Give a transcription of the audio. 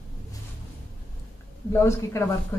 బ్లౌజ్కి ఇక్కడ వర్క్.